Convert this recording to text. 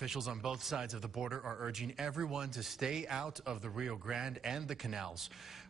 Officials on both sides of the border are urging everyone to stay out of the Rio Grande and the canals.